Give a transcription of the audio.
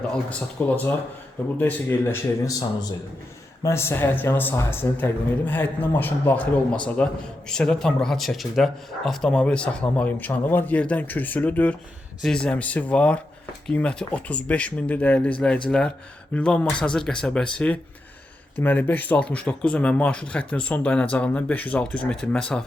Alqı-satqı olacaq və burada isə yerləşir evin sanuzeli. Mən sizə həyətyanı sahəsini təqdim edim. Həyətinə maşın daxil olmasa da küçədə tam rahat şəkildə avtomobil saxlamaq imkanı var. Yerdən kürsülüdür, zirzəmisi var. Qiyməti 35 mindir, dəyərli izləyicilər. Ünvan Masazır qəsəbəsi. Deməli 569 nömrə marşrut xəttinin son dayanacağından 500-600 metr məsafədə.